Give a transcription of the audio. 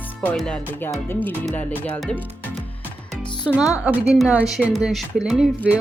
Spoilerle geldim, bilgilerle geldim. Suna Abidin'le Ayşen'den şüphelenir ve